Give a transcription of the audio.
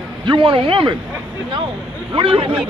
You want a woman? No. What do you?